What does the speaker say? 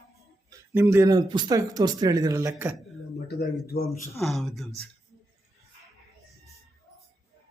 ನಿಮ್ದು ಏನೋ ಪುಸ್ತಕ ತೋರಿಸ್ತೀರಿ ಹೇಳಿದ್ರಲ್ಲ ಲೆಕ್ಕ. ಮಠದ ವಿದ್ವಾಂಸ. ಹಾಂ, ವಿದ್ವಾಂಸ.